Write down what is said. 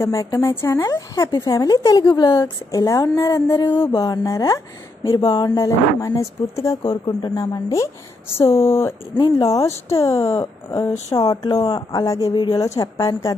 Welcome back to my channel happy family Telugu vlogs. ఎలా ఉన్నారు అందరూ? బాగున్నారా? మీరు బాగుండాలని మనస్ఫూర్తిగా కోరుకుంటున్నామండి. సో నేను లాస్ట్ షార్ట్లో అలాగే వీడియోలో చెప్పాను కదా.